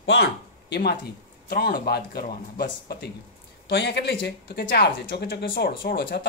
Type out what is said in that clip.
પણ એમાંથી 3 બાદ કરવાના, બસ પતી ગયું. તો અહીંયા કેટલી છે? તો કે 4 છે. ચોકે ચોકે 16, 16 ઓછા.